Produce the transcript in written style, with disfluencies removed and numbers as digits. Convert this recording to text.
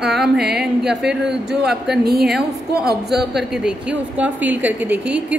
Arm है या फिर जो आपका नी है उसको ऑब्जर्व करके देखिए, उसको आप फील करके देखिए।